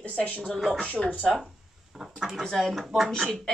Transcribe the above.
The session's a lot shorter because one